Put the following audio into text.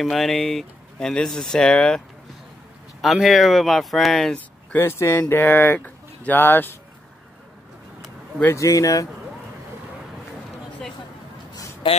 Money, and this is Sarah. I'm here with my friends Kristen, Derek, Josh, Regina.